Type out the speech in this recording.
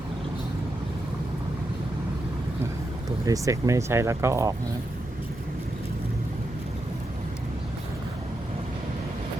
ตัวรีเซ็กไม่ใช้แล้วก็ออกนะ